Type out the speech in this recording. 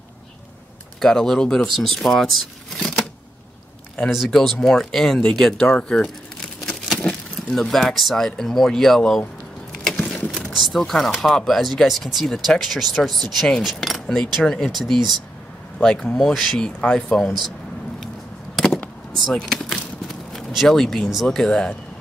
Got a little bit of some spots. And as it goes more in, they get darker in the backside and more yellow. Still kind of hot, but as you guys can see, the texture starts to change and they turn into these like mushy iPhones. It's like jelly beans, look at that.